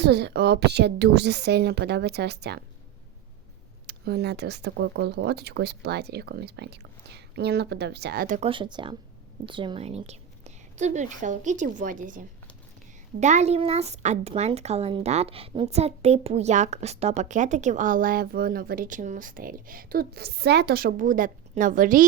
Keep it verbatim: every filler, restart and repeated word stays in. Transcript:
Взагалі дуже сильно подобається ось ця. Вона тут з такою колготочкою, з платічком і з бантиком. Мені вона подобається. А також оця. Дуже маленькі. Тут будуть Hello Kitty в одязі. Далі в нас адвент-календар. Ну, це типу як сто пакетиків, але в новорічному стилі. Тут все то, що буде новорічне.